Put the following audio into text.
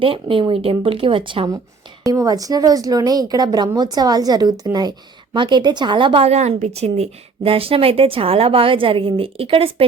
మేము ఈ టెంపుల్కి వచ్చాము. మేము వచ్చిన రోజులోనే ఇక్కడ బ్రహ్మోత్సవాలు జరుగుతున్నాయి. మాకైతే చాలా బాగా అనిపించింది. దర్శనం అయితే చాలా బాగా జరిగింది. ఇక్కడ.